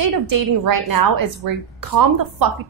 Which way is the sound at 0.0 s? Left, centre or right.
Right.